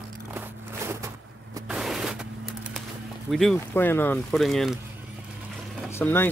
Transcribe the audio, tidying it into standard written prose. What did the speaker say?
We do plan on putting in some nice